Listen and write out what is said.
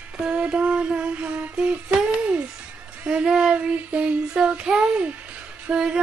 Put on a happy face and everything's okay. Put